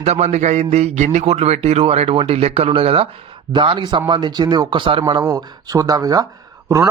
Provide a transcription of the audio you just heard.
ఎంతమందికి అయింది, ఎన్ని కోట్లు పెట్టిరు అనేటువంటి లెక్కలు ఉన్నాయి కదా, దానికి సంబంధించింది ఒక్కసారి మనము చూద్దాం. ఇక.